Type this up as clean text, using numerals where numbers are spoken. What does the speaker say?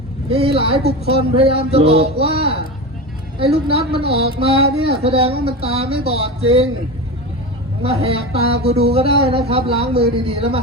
มีหลายบุคคลพยายามจะบอกว่า ไอ้ลูกนัดมันออกมาเนี่ยแสดงว่ามันตาไม่บอดจริง มาแหกตากูดูก็ได้นะครับ ล้างมือดีๆแล้วมา